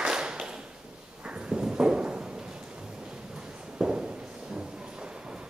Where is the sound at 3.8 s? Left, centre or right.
Centre.